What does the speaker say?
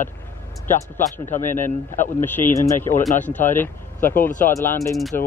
Jasper Flashman come in and help with the machine and make it all look nice and tidy. So like all the side of the landings are